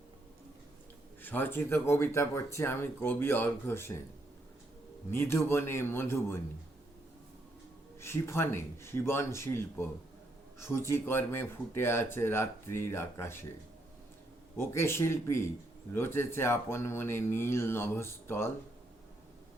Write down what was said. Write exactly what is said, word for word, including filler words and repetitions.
স্বরচিত কবিতা পড়ছি আমি কবি অর্ঘ্য সেন। নিধুবনে মধুবনী, শিফনে শিবন শিল্প সূচিকর্মে ফুটে আছে রাত্রির আকাশে। ওকে শিল্পী রচেছে আপন মনে নীল নভস্থল।